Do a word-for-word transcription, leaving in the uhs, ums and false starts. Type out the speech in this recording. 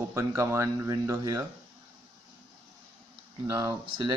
Open command window here. Now select.